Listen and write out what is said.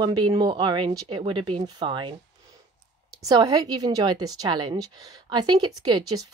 One being more orange, it would have been fine. So I hope you've enjoyed this challenge. I think it's good just